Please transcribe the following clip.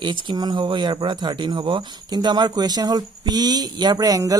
H কিমান হ'ব ইয়াৰ পৰা? 13 হ'ব। কিন্তু আমাৰ কুৱেশ্যন হ'ল পি ইয়াৰ পৰা এংগল।